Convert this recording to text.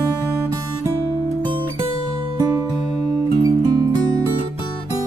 (no speech)